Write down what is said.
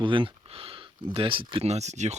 Хвилин 10-15 я.